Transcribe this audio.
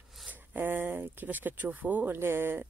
كيفاش كتشوفوا.